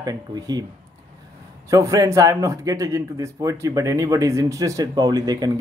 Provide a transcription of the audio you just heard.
Happened to him. So friends, I am not getting into this poetry, but anybody is interested, probably they can.